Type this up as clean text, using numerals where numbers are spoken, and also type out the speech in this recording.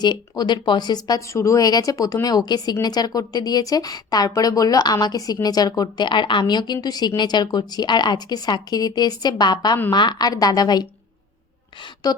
যে ওদের প্রসেস পাত শুরু হয়ে গেছে। প্রথমে ওকে সিগনেচার করতে দিয়েছে, তারপরে বলল আমাকে সিগনেচার করতে, আর আমিও কিন্তু সিগনেচার করছি। আর আজকে সাক্ষী দিতে এসছে বাবা, মা আর দাদাভাই। তো।